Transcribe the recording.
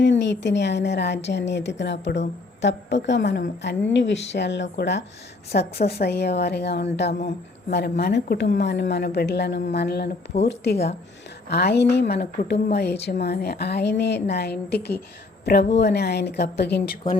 నీతిని, ఆయన రాజ్యాన్ని ఎదిగినప్పుడు తప్పక మనం అన్ని విషయాల్లో కూడా సక్సెస్ అయ్యేవారిగా ఉంటాము. మరి మన కుటుంబాన్ని, మన బిడ్డలను, మనలను పూర్తిగా ఆయనే మన కుటుంబ యజమాని, ఆయనే నా ఇంటికి ప్రభు అని ఆయనకి అప్పగించుకొని.